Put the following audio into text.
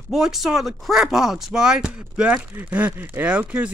More like saw the crap hogs, mine back. And who cares?